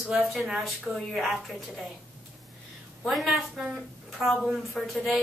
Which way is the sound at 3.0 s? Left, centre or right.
Centre.